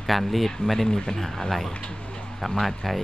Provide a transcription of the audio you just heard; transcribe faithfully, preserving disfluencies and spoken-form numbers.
การรีดไม่ได้มีปัญหาอะไร สามารถใช้